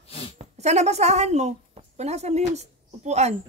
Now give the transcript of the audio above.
Saan nabasahan mo? Punasan mo yung upuan.